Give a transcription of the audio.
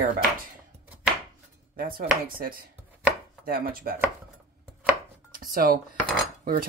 About. That's what makes it that much better. So we were